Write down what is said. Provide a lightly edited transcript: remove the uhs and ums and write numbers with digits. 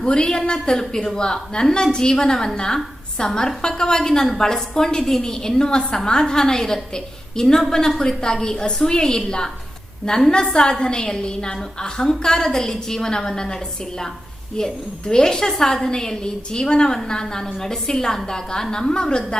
ಗುರಿಯನ್ನ ತಲುಪಿರುವ ನನ್ನ ಜೀವನವನ್ನ ಸಮರ್ಪಕವಾಗಿ ನಾನು ಬಳಸ್ಕೊಂಡಿದ್ದೀನಿ ಎನ್ನುವ ಸಮಾಧಾನ ಇರುತ್ತೆ. ಇನ್ನೊಬ್ಬನ ಕುರಿತಾಗಿ ಅಸೂಯೆ ಇಲ್ಲ. ನನ್ನ ಸಾಧನೆಯಲ್ಲಿ ನಾನು ಅಹಂಕಾರದಲ್ಲಿ ಜೀವನವನ್ನ ನಡೆಸಿಲ್ಲ, ದ್ವೇಷ ಸಾಧನೆಯಲ್ಲಿ ಜೀವನವನ್ನ ನಾನು ನಡೆಸಿಲ್ಲ ಅಂದಾಗ ನಮ್ಮ ವೃದ್ಧ.